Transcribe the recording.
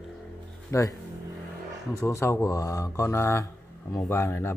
Đây, thông số sau của con màu vàng này là.